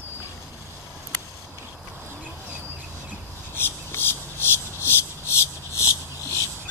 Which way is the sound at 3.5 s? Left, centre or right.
Left.